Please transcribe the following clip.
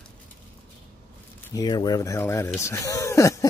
Here, wherever the hell that is.